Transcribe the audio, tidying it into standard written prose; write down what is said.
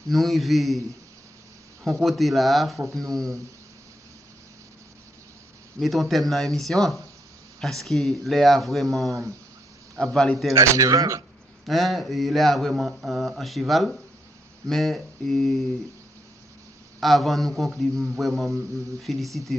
Nou rive yon kote la a, fòk nou mete yon tèm nan emisyon an, paske lè a vrèman ap vale tèren nan men nou. Lè a vrèman an cheval. Men, avan nou konkli, m vrèman felisite.